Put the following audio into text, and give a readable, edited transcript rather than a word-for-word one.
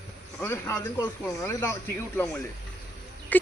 আমি সারাদিন কলেজ করবো, আমি ঠিকই উঠলাম বলে।